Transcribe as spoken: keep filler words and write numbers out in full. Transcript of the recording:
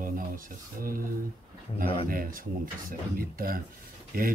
나오셔서 나가네. 성공됐어요. 그럼 일단 얘.